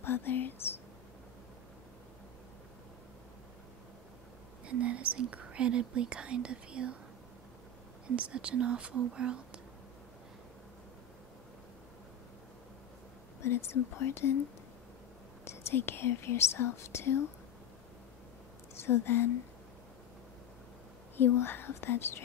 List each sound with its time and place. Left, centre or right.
0.0 s speech: left
4.6 s speech: right
8.2 s speech: centre
13.4 s speech: left
15.4 s speech: left
18.8 s a woman's voice: left
21.2 s speech: left